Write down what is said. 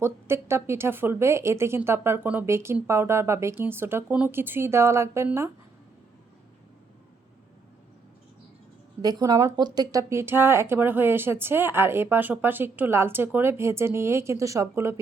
প্রত্যেকটা পিঠা ফুলবে। এতে কিন্তু আপনার কোনো বেকিং পাউডার বা বেকিং সোডা কোনো কিছুই দেওয়া লাগবে না। দেখুন আমার প্রত্যেকটা পিঠা একেবারে হয়ে এসেছে। আর এপাশ ওপাশ একটু লালচে করে ভেজে নিয়ে কিন্তু সবগুলো।